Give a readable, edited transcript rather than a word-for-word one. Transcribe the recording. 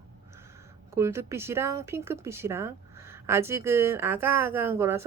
골드빛이랑 핑크빛이랑 아직은 아가아가한 거라서.